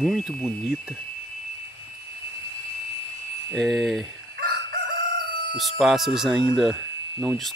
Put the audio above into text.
Muito bonita. Os pássaros ainda não